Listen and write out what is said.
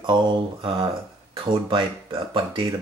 All code by data.